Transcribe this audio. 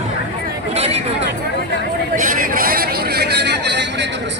ഉണ്ടാക്കിയിട്ടുണ്ട്. ഞാൻ ഈ ഡ്രാഗൺ ഫ്രൂട്ട് ടൈറ്റാനിയത്തിലെ ഇവിടെ.